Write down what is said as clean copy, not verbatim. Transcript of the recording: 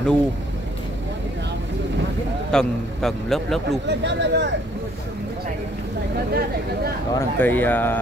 Nu tầng tầng lớp lớp luôn. Đó là cây.